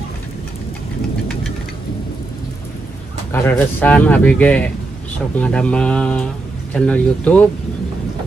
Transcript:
Kaleresan abi ge sok ngadamel channel YouTube.